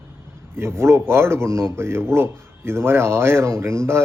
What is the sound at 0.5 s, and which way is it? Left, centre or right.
Speech, right.